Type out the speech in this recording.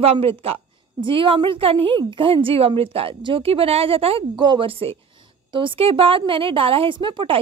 जीवामृत का, जीवामृत का नहीं, घन जीवामृत का, जो कि बनाया जाता है गोबर से। तो उसके बाद मैंने डाला है इसमें पोटैशियम।